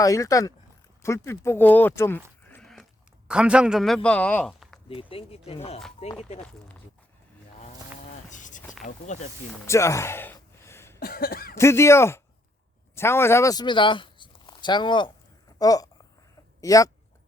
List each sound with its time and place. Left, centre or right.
0.0 s speech: centre
2.5 s dog: centre
3.2 s a man's voice: centre
4.9 s speech: left
8.3 s a sound: left
9.6 s a sound: centre
11.0 s cough: left
11.5 s speech: centre